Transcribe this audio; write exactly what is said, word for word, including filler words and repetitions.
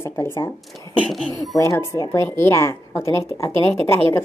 Actualizado. Puedes, puedes ir a obtener este, obtener este traje. Yo creo.